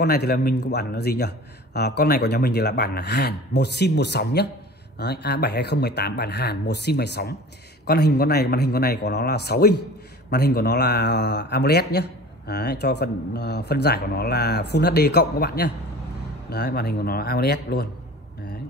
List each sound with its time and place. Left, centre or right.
0.0 s speech: left